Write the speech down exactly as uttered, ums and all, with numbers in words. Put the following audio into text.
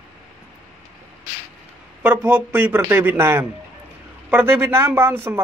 ប្រភពពីប្រទេសវៀតណាម។ ប្រទេសវៀតណាមបានសម្